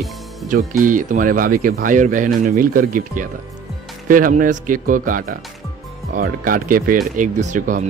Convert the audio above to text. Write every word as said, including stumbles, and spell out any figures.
जो कि तुम्हारे भाभी के भाई और बहनों ने मिलकर गिफ्ट किया था। फिर हमने इस केक को काटा और काट के फिर एक दूसरे को हमने।